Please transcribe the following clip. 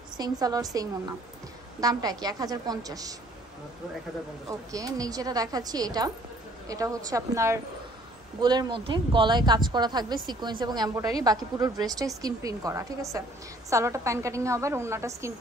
Same salwar, same ওড়না, দামটা কি 1050। মাত্র 1050। ওকে, নেক্সট যেটা দেখাচ্ছি এটা, এটা হচ্ছে আপনার গোলের মধ্যে গলায় কাজ করা থাকবে, সিকোয়েন্স এবং এমব্রয়ডারি, বাকি পুরো ড্রেসটা স্ক্রিন প্রিন্ট করা, ঠিক আছে? সালোয়ারটা প্যান কাটিং হবে আর ওড়নাটা স্ক্রিন।